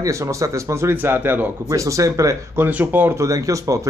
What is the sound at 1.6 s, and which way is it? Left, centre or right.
Speech, right.